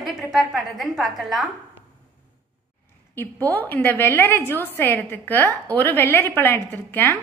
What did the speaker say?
எப்படி ப்ரிப்பேர் பண்ணுறதுன்னு பார்க்கலாம். இப்போது இந்த வெள்ளரி ஜூஸ் செய்கிறதுக்கு ஒரு வெள்ளரி பழம் எடுத்திருக்கேன்.